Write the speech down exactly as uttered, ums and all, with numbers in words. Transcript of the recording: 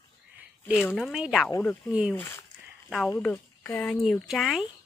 Điều nó mới đậu được nhiều, đậu được nhiều trái.